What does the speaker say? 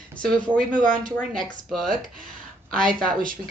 So before we move on to our next book, I thought we should be